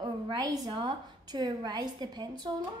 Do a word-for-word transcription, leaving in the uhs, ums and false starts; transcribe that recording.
eraser to erase the pencil line.